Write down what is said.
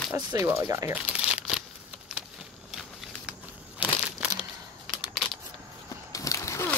Let's see what we got here.